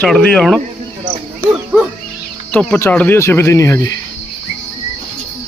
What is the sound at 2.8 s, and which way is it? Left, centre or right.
Speech, left.